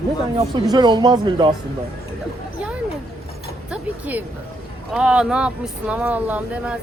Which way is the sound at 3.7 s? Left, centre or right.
Centre.